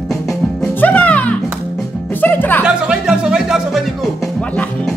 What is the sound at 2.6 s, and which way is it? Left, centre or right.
Music, centre.